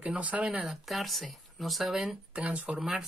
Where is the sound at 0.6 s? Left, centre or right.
Centre.